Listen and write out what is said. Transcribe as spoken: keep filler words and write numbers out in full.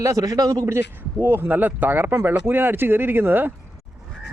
സുരേഷേട്ടാ ഒന്ന് പൊക്കി പിടിച്ചേ. ഓ, നല്ല തകർപ്പൻ വെള്ളക്കൂരിയാണ് അടിച്ച് കയറിയിരിക്കുന്നത്.